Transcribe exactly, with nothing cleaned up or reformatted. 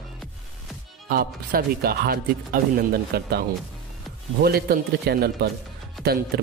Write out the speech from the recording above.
आप सभी का हार्दिक अभिनंदन करता हूं। भोले तंत्र चैनल पर तंत्र।